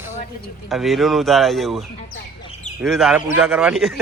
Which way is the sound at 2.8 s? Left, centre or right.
Centre.